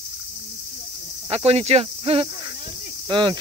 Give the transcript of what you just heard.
あ、こんにちは。うん。